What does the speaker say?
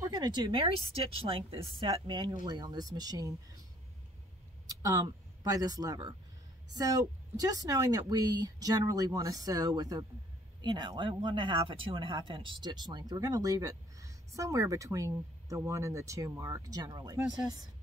We're going to do Mary's stitch length is set manually on this machine by this lever. So just knowing that we generally want to sew with a, you know, a 1.5, a 2.5 inch stitch length, we're going to leave it somewhere between the 1 and the 2 mark generally. What's this?